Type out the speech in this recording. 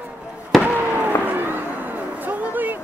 ちょうどいい。